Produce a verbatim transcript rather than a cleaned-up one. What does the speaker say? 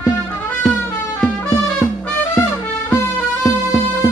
(no speech)